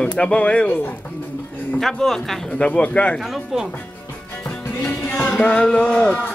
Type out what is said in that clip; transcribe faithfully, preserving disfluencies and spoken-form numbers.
Tá bom aí, ô? Tá boa a carne. Tá boa a carne? Tá no ponto. Maluco.